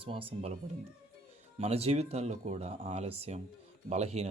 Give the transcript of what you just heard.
విశ్వాసం బలపడింది. మన జీవితాల్లో కూడా ఆలస్యం, బలహీనత.